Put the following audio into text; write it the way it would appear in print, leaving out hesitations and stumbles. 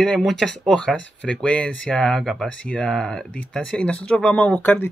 Tiene muchas hojas, frecuencia, capacidad, distancia, y nosotros vamos a buscar.